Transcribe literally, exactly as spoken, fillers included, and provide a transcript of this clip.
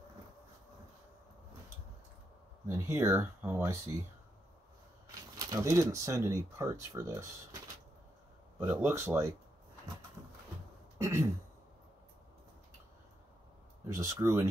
And then here, oh, I see. Now they didn't send any parts for this, but it looks like there's a screw in